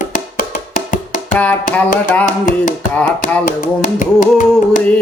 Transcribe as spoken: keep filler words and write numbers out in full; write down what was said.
কাঁঠাল ডাঙ্গির কাঁঠাল বন্ধু রে।